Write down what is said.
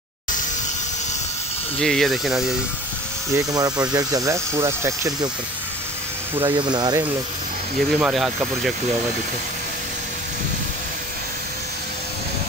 जी ये देखिए नादिया जी, ये एक हमारा प्रोजेक्ट चल रहा है पूरा स्ट्रक्चर के ऊपर, पूरा ये बना रहे हैं हम लोग। ये भी हमारे हाथ का प्रोजेक्ट हुआ हुआ है, देखें।